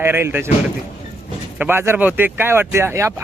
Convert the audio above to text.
काय राहील त्याच्यावरती? का बाजार भाव ते काय वाटते या?